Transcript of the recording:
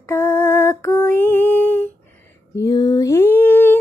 कोई यूं ही।